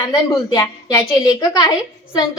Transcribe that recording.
चांदण भुलत्या याचे लेखक आहे संत.